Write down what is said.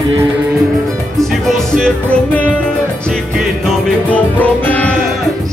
Se você promete que não me compromete.